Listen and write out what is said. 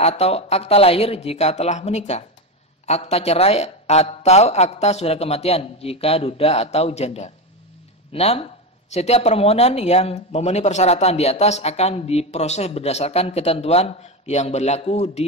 Atau akta lahir jika telah menikah, akta cerai atau akta surat kematian jika duda atau janda. 6. Setiap permohonan yang memenuhi persyaratan di atas akan diproses berdasarkan ketentuan yang berlaku di